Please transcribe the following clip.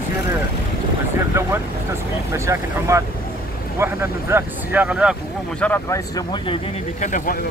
الوزير الأول في تسويه مشاكل العمال، وإحنا من ذاك السياق ذاك هو مجرد رئيس جمهورية يديني بيكلف.